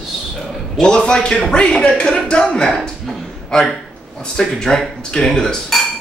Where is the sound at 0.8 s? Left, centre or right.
Centre.